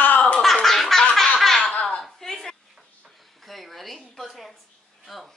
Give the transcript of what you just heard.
Okay, you ready? Both hands. Oh.